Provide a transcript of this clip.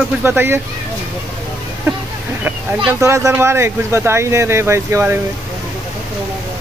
कुछ बताइए। अंकल थोड़ा शर्मा रहे, कुछ बता ही नहीं रहे भाई इसके बारे में।